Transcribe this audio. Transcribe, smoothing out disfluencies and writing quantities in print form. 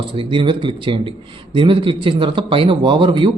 వస్తుంది. దీని మీద క్లిక్ చేయండి. దీని మీద క్లిక్ చేసిన తర్వాత పైన ఓవర్ వ్యూ.